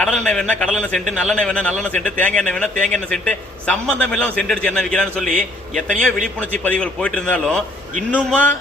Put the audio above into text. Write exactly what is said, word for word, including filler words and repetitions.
கடலெண்ணெய் வேணா கடலெண்ணெய் சென்ட்டு, நல்லெண்ணெய் வேணா நல்லெண்ணெய் சென்ட்டு, தேங்காய் எண்ணெய் வேணா தேங்காய் எண்ணெய் சென்ட்டு, சம்பந்தம் இல்லாம சென்ட் அடிச்சு என்ன விற்கிறான்னு சொல்லி எத்தனையோ விழிப்புணர்ச்சி பதிவுகள் போயிட்டு இருந்தாலும் இன்னுமா.